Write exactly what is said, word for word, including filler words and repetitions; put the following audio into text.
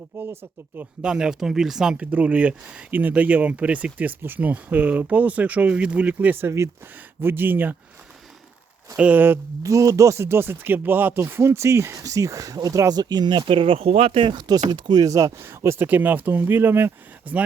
По полосах, тобто даний автомобіль сам підрулює і не дає вам пересікти сплошну е, полосу, якщо ви відволіклися від водіння. Е, ду- Досить досить таки багато функцій, всіх одразу і не перерахувати. Хто слідкує за ось такими автомобілями, знає.